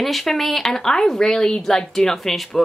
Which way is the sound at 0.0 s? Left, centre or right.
Centre.